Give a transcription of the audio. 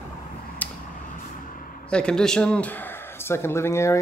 Air conditioned, second living area.